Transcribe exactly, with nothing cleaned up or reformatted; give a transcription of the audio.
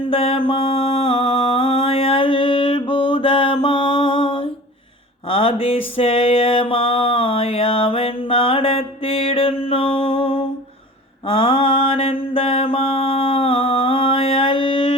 ആനന്ദമായി അത്ഭുതമായി അതിശയമായി അവൻ നടത്തിടുന്നു. ആനന്ദമായി.